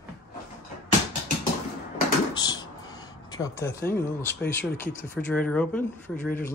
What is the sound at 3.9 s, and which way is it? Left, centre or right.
Speech, centre.